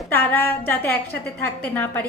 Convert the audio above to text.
তারা যাতে একসাথে থাকতে না পারে।